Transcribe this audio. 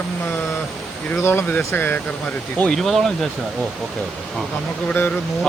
20ഓളം വിദേശ കയാക്കർമാരെത്തി. ഓ, 20ഓളം വിദേശ. ഓ, okay okay. നമുക്കിവിടെ ഒരു 100.